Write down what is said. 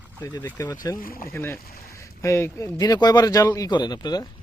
এই যে দেখতে পাচ্ছেন এখানে দিনে কয়বার জাল ই করেন আপনারা?